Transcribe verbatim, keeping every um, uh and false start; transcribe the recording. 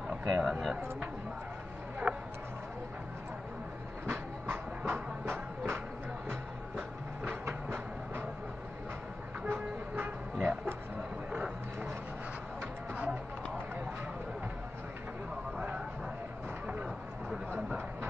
Oke, lanjut. Ya.